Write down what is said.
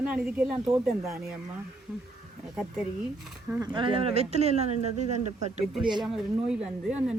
நான் இதுக்கெல்லாம் தோட்டம் தானே அம்மா. கத்தரி வெத்தலை எல்லாம் ரெண்டது இதண்டு பட்டு வெத்திலை எல்லாம் அது நோய் வந்து அந்த.